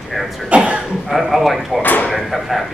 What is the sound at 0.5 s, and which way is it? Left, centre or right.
Cough, right.